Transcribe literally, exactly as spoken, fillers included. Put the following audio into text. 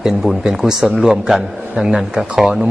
เป็นบุญเป็นกุศลร่วมกัน ดังนั้นก็ขออนุ